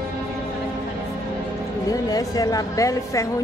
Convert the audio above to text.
Essa é la Belle Ferron.